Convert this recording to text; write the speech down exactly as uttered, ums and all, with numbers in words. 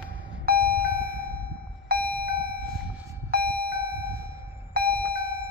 (no speech)